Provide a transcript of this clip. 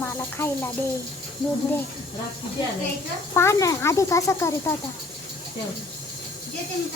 मला खायला दे, दूध दे. राग किती आलाय? पहा ना, आधी कसं करीत होता. ठेव.